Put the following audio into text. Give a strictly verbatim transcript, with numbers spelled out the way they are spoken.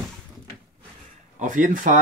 Auf jeden Fall.